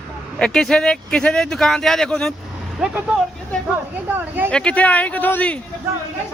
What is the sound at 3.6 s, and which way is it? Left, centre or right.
Speech, right.